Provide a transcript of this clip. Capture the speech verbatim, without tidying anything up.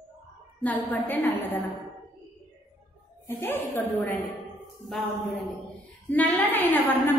నలుపు అంటే నల్లదనం. అయితే ఇక్కడ చూడండి, బాగుంది చూడండి. నల్లనైన వర్ణం.